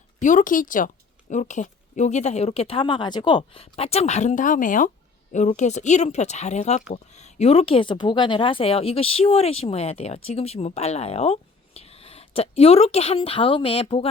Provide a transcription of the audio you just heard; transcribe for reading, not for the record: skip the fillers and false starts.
요렇게 있죠. 요렇게 여기다 요렇게 담아가지고 바짝 마른 다음에요. 요렇게 해서 이름표 잘 해갖고 요렇게 해서 보관을 하세요. 이거 10월에 심어야 돼요. 지금 심으면 빨라요. 자, 요렇게 한 다음에 보관.